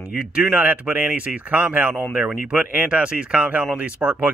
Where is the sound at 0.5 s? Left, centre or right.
Right.